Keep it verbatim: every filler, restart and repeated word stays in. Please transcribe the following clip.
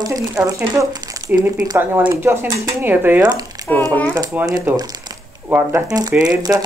Harusnya, harusnya tuh ini pitanya warna hijau, harusnya di sini ya Teh ya. Tuh, kalau bisa semuanya tuh. Wadahnya beda.